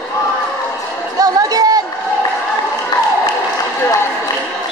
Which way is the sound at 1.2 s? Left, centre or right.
Right.